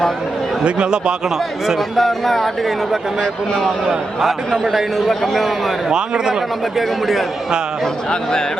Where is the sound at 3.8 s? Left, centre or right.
Centre.